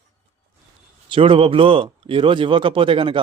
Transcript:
చూడు బబ్లు, ఈరోజు ఇవ్వకపోతే గనక.